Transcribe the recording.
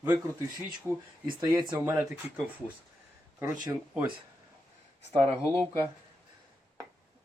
Викрутив свічку, і стається у мене такий конфуз. Коротше, ось стара головка.